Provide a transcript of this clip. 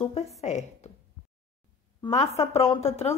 Super certo. Massa pronta,